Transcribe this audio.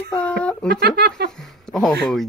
Ôi.